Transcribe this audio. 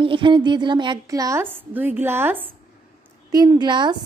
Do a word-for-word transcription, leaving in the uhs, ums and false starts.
এখানে দিয়ে দিলাম এক গ্লাস, দুই গ্লাস, তিন গ্লাস।